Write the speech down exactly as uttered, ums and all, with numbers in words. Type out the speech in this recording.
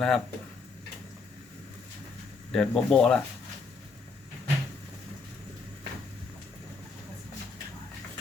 นะครับ เดือดโบ๊ะๆละ